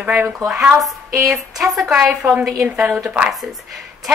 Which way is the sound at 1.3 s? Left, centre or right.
Centre.